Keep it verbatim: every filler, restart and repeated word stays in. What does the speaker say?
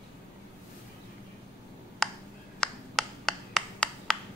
(no speech)